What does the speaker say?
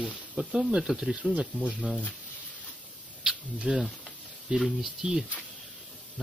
Потом этот рисунок можно уже перенести.